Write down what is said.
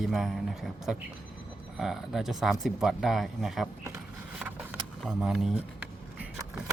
มานะครับสัก น่าจะ 30 วัตต์ได้นะครับ ประมาณนี้